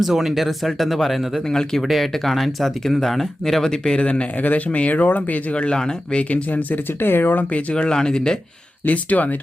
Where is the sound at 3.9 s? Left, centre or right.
Left.